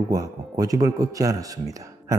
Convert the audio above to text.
불구하고 고집을 꺾지 않았습니다.